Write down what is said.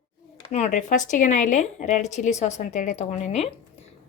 ನೋಡಿರಿ, ಫಸ್ಟಿಗೆ ನಾ ಇಲ್ಲಿ red chilli sauce ಅಂತೇಳಿ ತೊಗೊಂಡೀನಿ.